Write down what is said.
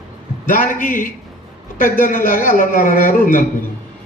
దానికి పెద్దన్నలాగా అల్లం నారాయణ గారు ఉందనుకుందాం.